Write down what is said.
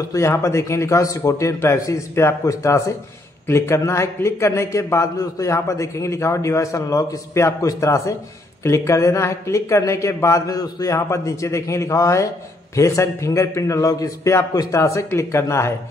दोस्तों यहाँ पर देखेंगे लिखा है security and privacy, इस पर आपको इस तरह से क्लिक करना है। क्लिक करने के बाद में दोस्तों यहाँ पर देखेंगे लिखा हुआ डिवाइस अनलॉक, इस पर आपको इस तरह से क्लिक कर देना है। क्लिक करने के बाद में दोस्तों यहाँ पर नीचे देखेंगे लिखा हुआ है face and fingerprint unlock, इस पर आपको इस तरह से क्लिक करना है।